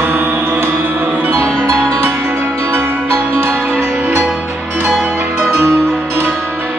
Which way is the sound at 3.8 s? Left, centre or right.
Right.